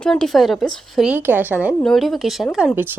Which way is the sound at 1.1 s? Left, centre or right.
Right.